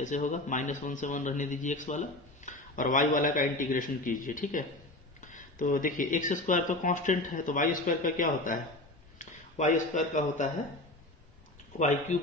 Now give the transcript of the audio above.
कैसे होगा, -1 से 1 रहने दीजिए एक्स वाला और वाई वाला का इंटीग्रेशन कीजिए, ठीक है। तो देखिए एक्स स्क्वायर तो कांस्टेंट है, तो वाई स्क्वायर का क्या होता है, वाई स्क्वायर का होता है वाई क्यूब।